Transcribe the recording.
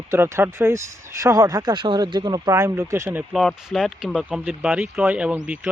Uttara third phase সহ ঢাকা শহরের যে কোনো প্রাইম লোকেশনে প্লট, ফ্ল্যাট কিংবা কমপ্লিট বাড়ি ক্রয় এবং বিক্রয়।